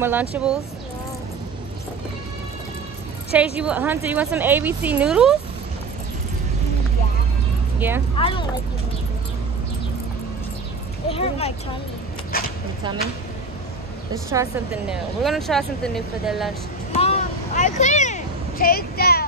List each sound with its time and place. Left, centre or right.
0.0 s speech: centre
3.5 s speech: centre
8.2 s speech: centre
11.1 s speech: centre
12.3 s a sound: left
14.3 s speech: centre
16.9 s a sound: left